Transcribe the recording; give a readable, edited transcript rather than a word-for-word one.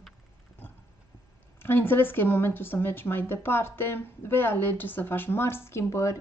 Ai înțeles că e momentul să mergi mai departe, vei alege să faci mari schimbări.